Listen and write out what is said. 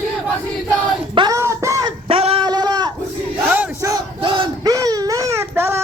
ভারতের দালালেরা, দিল্লির দালাল।